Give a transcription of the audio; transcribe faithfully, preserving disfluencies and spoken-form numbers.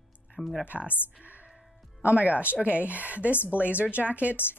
I'm gonna pass. Oh my gosh. Okay. This blazer jacket.